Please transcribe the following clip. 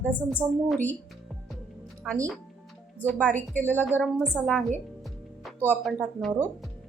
अर्धा चमचा मोहरी आणि जो बारीक केलेला गरम मसाला आहे तो आपण टाकणार आहोत.